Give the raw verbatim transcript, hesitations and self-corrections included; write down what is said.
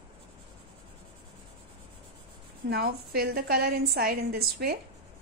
Now fill the color inside in this way.